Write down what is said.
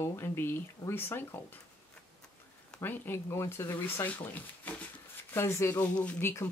And be recycled, right? And go into the recycling because it'll decompose.